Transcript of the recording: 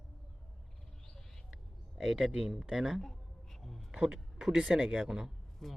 এইটা ডিম, তাই না? ফুটিছে নাকি এখনো?